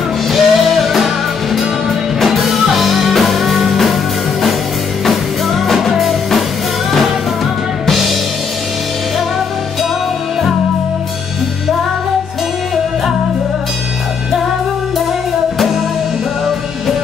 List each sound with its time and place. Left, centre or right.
0.3 s music: centre
5.0 s music: centre
7.8 s music: centre